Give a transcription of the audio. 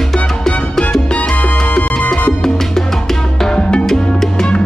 (no speech)